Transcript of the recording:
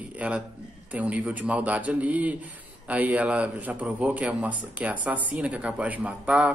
Ela tem um nível de maldade ali, aí ela já provou que é assassina, que é capaz de matar.